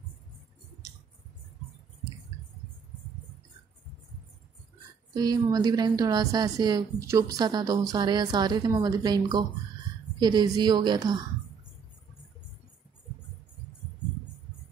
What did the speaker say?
तो ये मोहम्मद इब्राहिम थोड़ा सा ऐसे चुप सा था, तो सारे हंसा रहे थे मोहम्मद इब्राहिम को, फिर इजी हो गया था।